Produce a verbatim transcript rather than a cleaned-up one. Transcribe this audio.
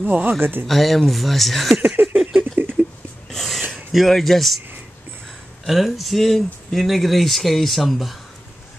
Mo kagatin. I am Mufasa. You are just, ano, sin, yung nag-raise kay Samba.